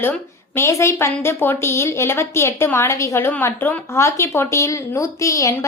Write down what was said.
மேசைப்பந்து போட்டியில் 78 மாணவிகளும் மற்றும் ஹாக்கி போட்டியில் 180.